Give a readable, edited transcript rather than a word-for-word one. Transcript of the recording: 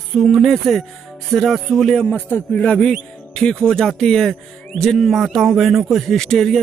सूंघने से सिराशूल या मस्तक पीड़ा भी ठीक हो जाती है। जिन माताओं बहनों को हिस्टेरिया